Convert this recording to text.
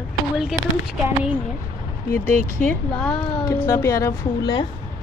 फूल के तो कुछ कहने ही नहीं है। ये देखिए कितना प्यारा फूल है।